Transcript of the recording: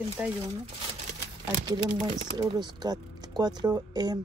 81. Aquí les muestro los cuatro.